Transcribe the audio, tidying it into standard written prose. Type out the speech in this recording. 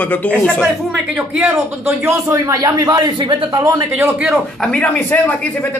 Que tú usas. Ese perfume que yo quiero, Don Johnson y Miami Valley, Sylvester Stallone, que yo lo quiero. Ah, mira mi cédula aquí, Sylvester.